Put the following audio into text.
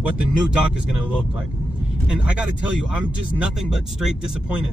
What the new dock is going to look like. And I got to tell you, I'm just nothing but straight disappointed.